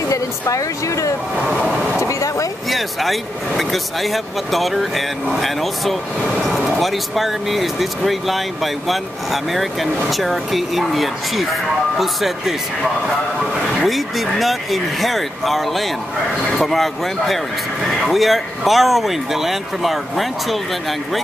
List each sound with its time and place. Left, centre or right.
0.1 s speech: left
1.5 s vehicle: centre
2.0 s vehicle: left
2.7 s speech: centre
13.7 s speech: centre